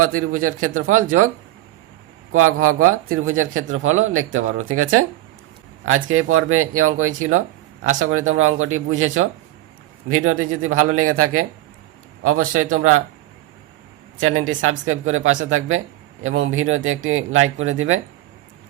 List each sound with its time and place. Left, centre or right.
0.0 s speech: right
2.3 s speech: right
14.2 s speech: right